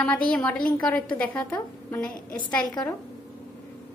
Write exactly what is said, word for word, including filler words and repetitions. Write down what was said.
জামা দিয়ে মডেলিং করো, একটু দেখাতো, মানে স্টাইল করো।